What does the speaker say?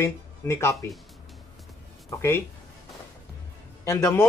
Print ni copy. Okay? And the